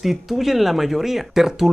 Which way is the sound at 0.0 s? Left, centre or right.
Centre.